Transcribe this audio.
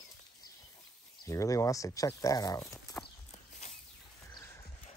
He really wants to check that out.